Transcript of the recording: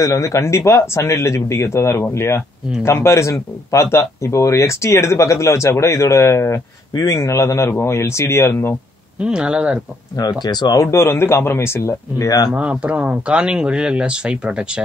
இதுல வந்து கண்டிப்பா சன்லைட் எலிஜிபிலிட்டி தான் இருக்கும் இல்லையா? கம்பேரிசன் பார்த்தா இப்போ ஒரு XT எடுத்து பக்கத்துல வச்சா கூட இதோட வியூவிங் நல்லா தானே இருக்கும், எல்சிடியா இருந்தும். நல்லா தான் இருக்கும். Okay, so outdoor வந்து காம்ப்ரமைஸ் இல்ல இல்லையா? ஆமா. அப்புறம் Corning gorilla class 5 protection.